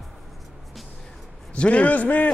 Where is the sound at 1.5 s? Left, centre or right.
Left.